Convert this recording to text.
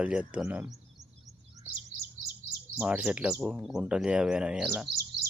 చేస్తున్నాం. మాడి చెట్లకు గుంటలు చేయబోయినాం ఇలా.